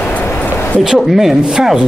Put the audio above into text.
It took me and thousands.